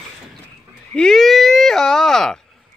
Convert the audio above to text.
Yeehaw!